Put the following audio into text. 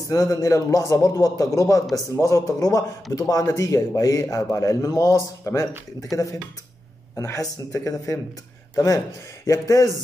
استنادا إلى الملاحظة برضو والتجربة، بس الملاحظة والتجربة بتبقى على النتيجة، يبقى إيه؟ هيبقى العلم المعاصر. تمام، انت كده فهمت، أنا حاسس انت كده فهمت. تمام. يجتاز.